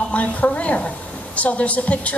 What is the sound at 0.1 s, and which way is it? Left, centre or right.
A woman's voice, left.